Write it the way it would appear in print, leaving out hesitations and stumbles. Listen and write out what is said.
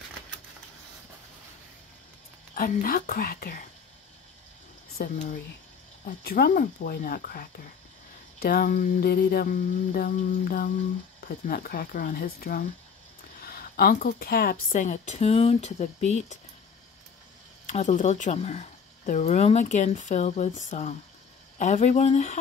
A nutcracker, said Marie. A drummer boy nutcracker. Dum diddy dum dum dum, put the nutcracker on his drum. Uncle Cab sang a tune to the beat of the little drummer. The room again filled with song. Everyone in the